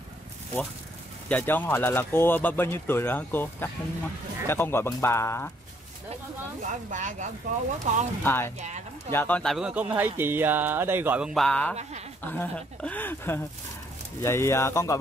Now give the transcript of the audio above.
Ủa, dạ cho con hỏi là cô bao nhiêu tuổi rồi hả cô? Chắc con gọi bằng bà á. Gọi bằng bà, gọi bằng cô quá con. À, dạ con tại vì con thấy chị ở đây gọi bằng bà á. Vậy con gọi.